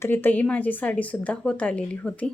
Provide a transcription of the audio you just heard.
तर इथंही माझी साडीसुद्धा होत आलेली होती.